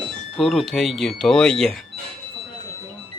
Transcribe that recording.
પૂરું થઈ ગયું, ધોવાઈ ગયા.